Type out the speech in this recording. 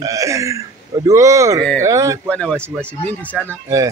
Oduor, Tumekuwa na wasiwasi mingi sana.